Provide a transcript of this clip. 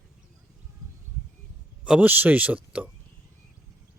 অবশ্যই সত্য।